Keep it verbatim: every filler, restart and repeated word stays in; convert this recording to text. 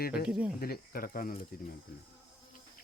ഇതിൽ കിടക്കാന്നുള്ള തീരുമാനത്തിന്.